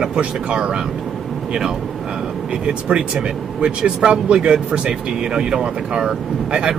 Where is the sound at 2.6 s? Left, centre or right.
Right.